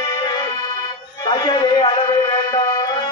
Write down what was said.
தையலே அளவே வேண்டாம்.